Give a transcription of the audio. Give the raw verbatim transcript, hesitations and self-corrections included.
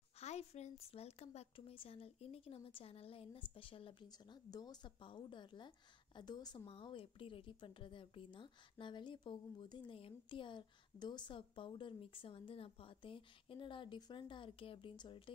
Hi friends, welcome back to my channel. இன்றைக்கி நம்ம சேனலில் என்ன ஸ்பெஷல் அப்படின்னு சொன்னால், தோசை பவுடரில் தோசை மாவு எப்படி ரெடி பண்ணுறது அப்படின்னா, நான் வெளியே போகும்போது இந்த எம்டிஆர் தோசை பவுடர் மிக்ஸை வந்து நான் பார்த்தேன். என்னடா டிஃப்ரெண்ட்டாக இருக்கே அப்படின்னு சொல்லிட்டு.